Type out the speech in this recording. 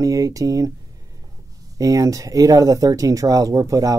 2018, and 8 out of the 13 trials were put out.